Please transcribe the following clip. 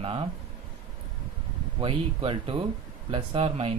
Y equal to plus or minus.